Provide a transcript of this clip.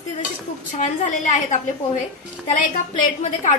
ते जसे खूप छान झालेले आहेत आपले पोहे, त्याला एका प्लेटमध्ये काढून.